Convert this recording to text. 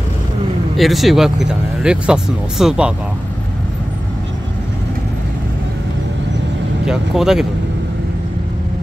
LC500 来たね。レクサスのスーパーカー。逆光だけど。